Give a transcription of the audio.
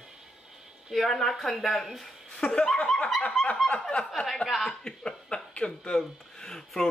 You are not condemned. That's what I got. You are not condemned. From